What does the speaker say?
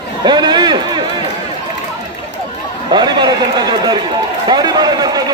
है नहीं? ताड़ी मारो जनता जोरदार की, ताड़ी मारो जनता।